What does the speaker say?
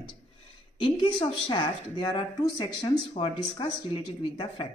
In case of shaft, there are two sections for discuss related with the fracture.